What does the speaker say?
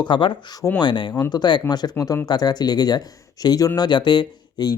খাবার সময় নেয়, অন্তত 1 মাসের মতন কাছাকাছি লেগে যায়। সেই জন্য যাতে এই